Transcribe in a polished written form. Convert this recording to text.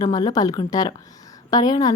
కార్యక్రమాల్లో పాల్గొంటారు. ప్రయాణాలు.